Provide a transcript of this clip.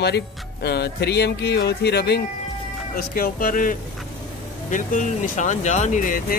हमारी 3M की वो थी रबिंग, उसके ऊपर बिल्कुल निशान जा नहीं रहे थे।